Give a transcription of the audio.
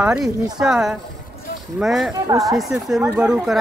बाहरी हिस्सा है, मैं उस हिस्से से रूबरू करा।